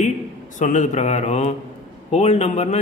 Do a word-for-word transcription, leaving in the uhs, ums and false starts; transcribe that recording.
சொன்னது பிரகாரம் ஹோல் நம்பர்னா.